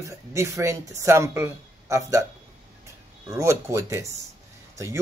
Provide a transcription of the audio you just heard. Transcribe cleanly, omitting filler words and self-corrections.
Different sample of that road code test. So you